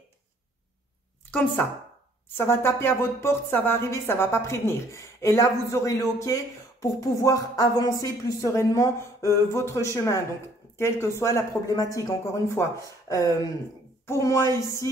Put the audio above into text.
Comme ça. Ça va taper à votre porte, ça va arriver, ça va pas prévenir. Et là, vous aurez le OK pour pouvoir avancer plus sereinement votre chemin. Donc, quelle que soit la problématique, encore une fois. Pour moi ici,